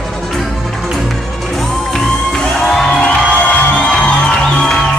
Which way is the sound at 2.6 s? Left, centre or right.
Centre.